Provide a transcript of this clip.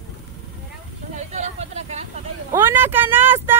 Una canasta.